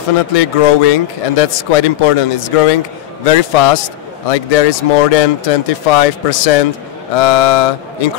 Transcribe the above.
Definitely growing, and that's quite important. It's growing very fast. Like there is more than 25% increase.